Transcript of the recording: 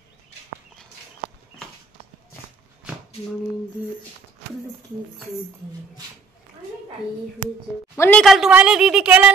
मुन्नी कल तुम्हारे दीदी केला।